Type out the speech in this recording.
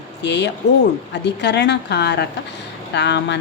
ಅತ್ಯಯ ಓಳ್ ಅಧಿಕರಣಕಾರಕ ರಾಮನ.